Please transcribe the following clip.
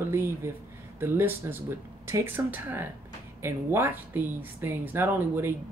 Believe if the listeners would take some time and watch these things, not only will they